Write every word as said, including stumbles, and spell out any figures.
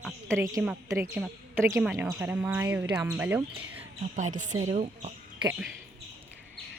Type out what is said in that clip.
അത്രയ്ക്കും അത്രയ്ക്കും അത്രയ്ക്കും മനോഹരമായ ഒരു അമ്പലവും പരിസരവും ഒക്കെ.